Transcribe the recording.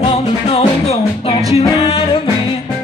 Want to know, don't you lie to me.